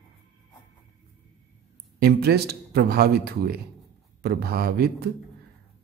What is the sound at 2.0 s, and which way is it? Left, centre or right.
Speech, right.